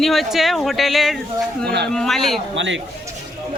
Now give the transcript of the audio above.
ইনি হচ্ছে হোটেলের মালিক। মালিক।